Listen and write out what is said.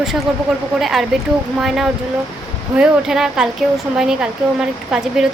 পরিষ্কার করবো করবো করে, আর বেটুও ঘুমায় না, ওর জন্য হয়ে ওঠে না। কালকেও সময় নেই, কালকেও আমার একটু কাজে বেরোতে।